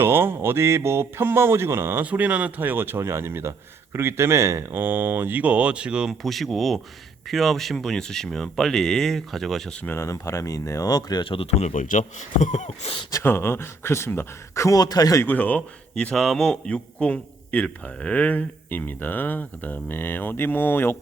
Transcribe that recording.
어디 뭐 편마모지거나 소리나는 타이어가 전혀 아닙니다. 그렇기 때문에 이거 지금 보시고 필요하신 분 있으시면 빨리 가져가셨으면 하는 바람이 있네요. 그래야 저도 돈을 벌죠. 자, 그렇습니다. 금호 타이어이고요. 2356018입니다. 그 다음에 어디 뭐